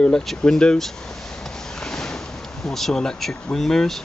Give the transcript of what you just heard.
Electric windows, also electric wing mirrors.